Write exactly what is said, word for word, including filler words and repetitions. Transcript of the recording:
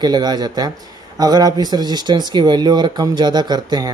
लगाया जाता है। अगर आप इस रेजिस्टेंस की वैल्यू अगर कम ज़्यादा करते हैं।